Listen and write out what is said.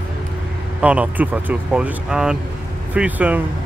Oh no, 252, apologies. And threesome.